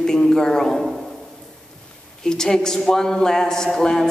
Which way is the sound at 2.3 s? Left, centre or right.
Centre.